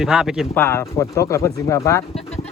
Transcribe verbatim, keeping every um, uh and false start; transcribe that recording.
สิพาไปกินป่าฝนตกแล้วเพิ่นสิเมื่อบ้าน